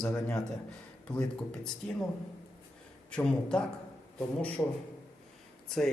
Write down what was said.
Заганяти плитку під стіну. Чому так? Тому що цей